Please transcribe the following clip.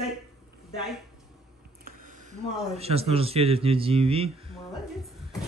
Дай. Дай. Молодец. Сейчас нужно съездить мне в DMV. Молодец.